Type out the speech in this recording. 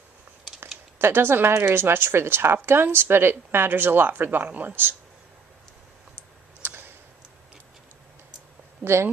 That doesn't matter as much for the top guns, but it matters a lot for the bottom ones. Then